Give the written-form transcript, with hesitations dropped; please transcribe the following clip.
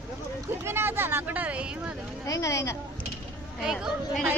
कुछ भी नहीं होता, నాకు ఏం కాదు. ఏం కాదు, ఏం కాదు. నీకు? ఏం కాదు.